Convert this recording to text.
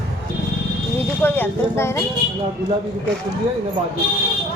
બીજું કોઈ વહેતું જ નહીં ને? અને આ ગુલાબી દુકાન ખુલ્લી હોય એને બાજુ.